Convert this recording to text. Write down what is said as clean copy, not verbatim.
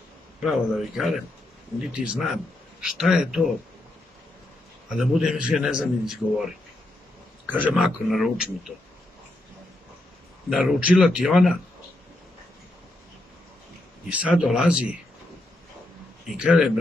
Pravo da vi kažem, niti znam šta je to, a da budem iskren, ne znam ni izgovoriti. Kaže, Mako, naruči mi to. Naručila ti ona. I sad dolazi i kaže,